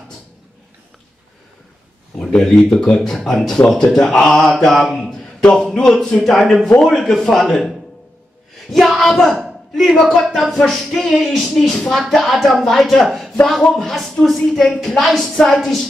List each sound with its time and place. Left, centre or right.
2.1 s speech: centre
4.8 s a man's voice: centre
5.2 s a sound: centre
5.7 s speech: centre
6.2 s speech: centre